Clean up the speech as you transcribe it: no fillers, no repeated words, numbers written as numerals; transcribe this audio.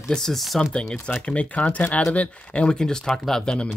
This is something. I can make content out of it, and we can just talk about Venom in